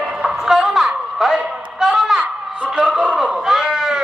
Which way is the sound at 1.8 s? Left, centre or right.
Centre.